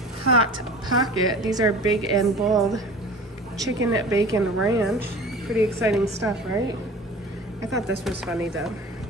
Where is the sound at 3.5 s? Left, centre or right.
Centre.